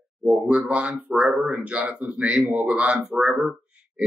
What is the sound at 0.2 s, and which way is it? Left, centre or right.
Speech, right.